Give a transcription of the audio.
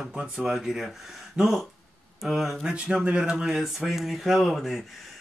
Концлагеря. Ну, начнем, наверное, мы с Фаины Михайловны.